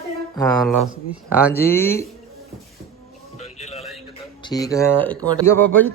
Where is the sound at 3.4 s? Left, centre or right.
Left.